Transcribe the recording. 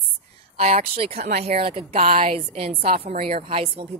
I actually cut my hair like a guy's in sophomore year of high school, and people